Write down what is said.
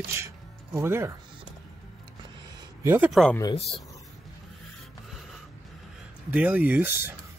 Over there. The other problem is daily use.